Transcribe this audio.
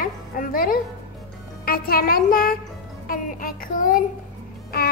انظروا. أتمنى أن أكون.